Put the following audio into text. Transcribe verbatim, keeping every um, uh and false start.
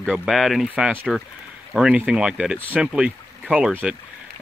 Go bad any faster or anything like that. It simply colors it.